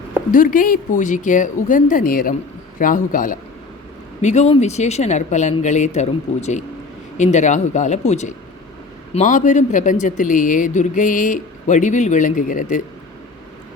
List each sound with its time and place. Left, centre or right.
0.3 s speech: left